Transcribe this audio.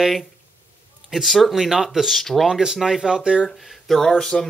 It's certainly not the strongest knife out there. There are some